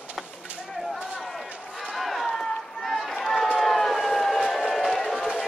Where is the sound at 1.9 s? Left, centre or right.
Centre.